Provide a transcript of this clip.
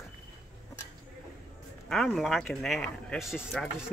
I'm liking that. That's just, I just